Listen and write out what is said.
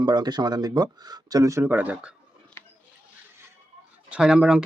নম্বর অঙ্কের সমাধান দেখব। চলুন শুরু করা যাক। 6 নম্বর অঙ্কে।